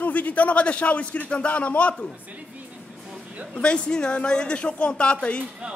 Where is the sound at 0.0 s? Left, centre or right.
Left.